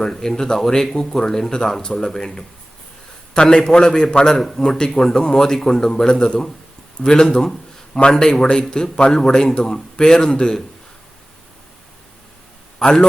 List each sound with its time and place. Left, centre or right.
0.0 s a man's voice: centre
12.8 s a man's voice: centre